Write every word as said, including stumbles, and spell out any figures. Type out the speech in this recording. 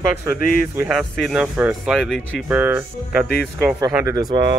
Bucks for these. We have seen them for slightly cheaper. Got these going for a hundred as well.